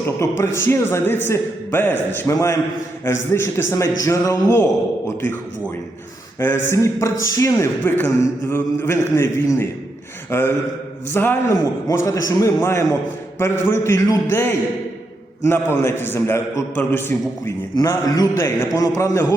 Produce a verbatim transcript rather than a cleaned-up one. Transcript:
Тобто причин знайдеться безліч. Ми маємо е, знищити саме джерело отих воїн, е, самі причини викон- виникнення війни. Е, В загальному можна сказати, що ми маємо перетворити людей на планеті Земля, передусім в Україні, на людей, на повноправне.